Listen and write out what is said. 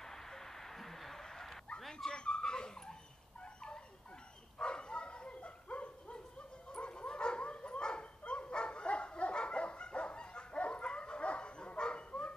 Lencse, gyere, gyere!